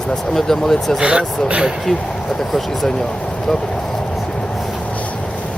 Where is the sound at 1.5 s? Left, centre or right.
Right.